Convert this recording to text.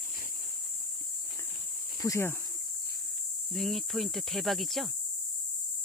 보세요. 능이 포인트 대박이죠?